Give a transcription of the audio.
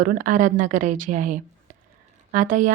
करून आराधना करायची आहे. आता या.